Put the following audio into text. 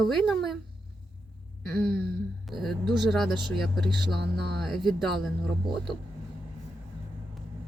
Новинами. Дуже рада, що я перейшла на віддалену роботу.